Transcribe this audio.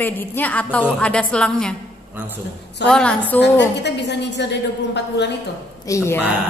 Kreditnya atau Betul. Ada selangnya? Langsung. Oh, langsung. Kan kita bisa nyicil dari 24 bulan itu. Iya.